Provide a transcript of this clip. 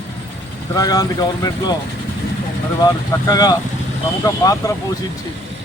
ఇందిరాగాంధీ గవర్నమెంట్లో మరి వారు చక్కగా ప్రముఖ పాత్ర పోషించి.